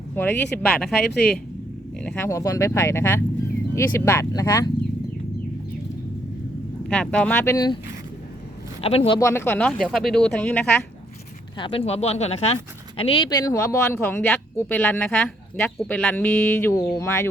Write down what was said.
หัวละ20 บาทนะคะ FC นี่นะคะ หัวบอนใบไผ่นะคะ20 บาทนะคะ ค่ะ ต่อมาเป็น เอาเป็นหัวบอลไปก่อนเนาะเดี๋ยวค่อยไปดูทางนี้นะคะ ค่ะเป็นหัวบอลก่อนนะคะ อันนี้เป็นหัวบอลของยักษ์กูเปรันนะคะ ยักษ์กูเปรันมีอยู่มาอยู่